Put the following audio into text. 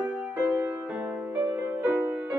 (no speech)